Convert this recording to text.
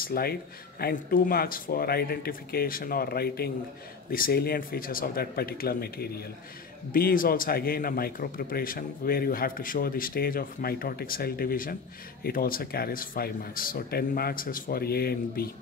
Slide, and 2 marks for identification or writing the salient features of that particular material. B is also again a micropreparation where you have to show the stage of mitotic cell division. It also carries 5 marks. So 10 marks is for A and B.